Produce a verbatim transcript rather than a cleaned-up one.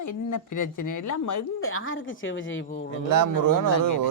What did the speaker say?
என்ன பிரச்சனை எல்லாம் எங்க யாருக்கு சேவை செய்ய போகிறது? எல்லாம் முருகன் ஒரு.